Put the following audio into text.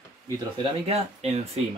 Vitrocerámica encima.